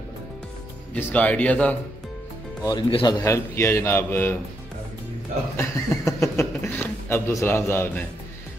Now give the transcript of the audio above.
जिसका आइडिया था और इनके साथ हेल्प किया जनाब अब्दुल सलाम साहब ने।